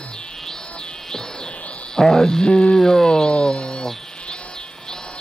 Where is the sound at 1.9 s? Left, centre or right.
Centre.